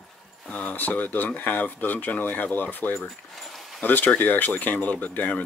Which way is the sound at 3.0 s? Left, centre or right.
Centre.